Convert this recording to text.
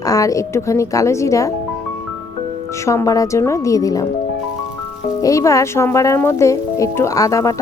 আর একটুখানি কালো জিরা সম্বারার জন্য দিয়ে দিলাম। এইবার সম্বারার মধ্যে একটু আদা বাটা।